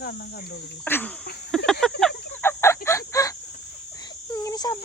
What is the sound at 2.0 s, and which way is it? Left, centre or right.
Cricket, centre.